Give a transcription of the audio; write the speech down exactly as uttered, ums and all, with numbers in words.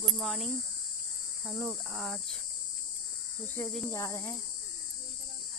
Good morning. हम लोग आज दूसरे दिन जा रहे हैं।